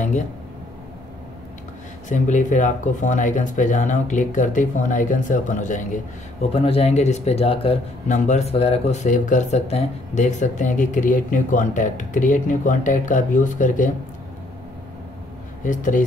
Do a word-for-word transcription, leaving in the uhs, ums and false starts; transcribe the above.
Simply फिर आपको phone icons पे जाना हो, क्लिक करते ही फ़ोन आइकन से ओपन हो जाएंगे ओपन हो जाएंगे जिस पे जाकर नंबर्स वगैरह को सेव कर सकते हैं। देख सकते हैं कि create new contact, create new contact का आप यूज़ करके इस तरीके।